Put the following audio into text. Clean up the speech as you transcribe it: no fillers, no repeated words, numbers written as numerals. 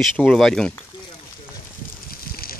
Is túl vagyunk.